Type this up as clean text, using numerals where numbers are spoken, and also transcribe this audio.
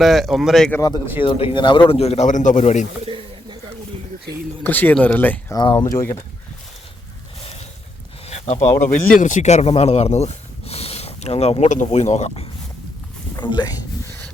1.5 ഏക്കറിനകത്ത് കൃഷി ചെയ്തുകൊണ്ടിരിക്കുന്ന അവരോടും ചോദിക്കട്ടെ, അവരെന്തോ പരിപാടി കൃഷി ചെയ്യുന്നവരല്ലേ? ആ, ഒന്ന് ചോദിക്കട്ടെ. അപ്പോൾ അവിടെ വലിയ കൃഷിക്കാരുണ്ടെന്നാണ് പറഞ്ഞത്. അങ്ങ് അങ്ങോട്ടൊന്ന് പോയി നോക്കാം അല്ലേ.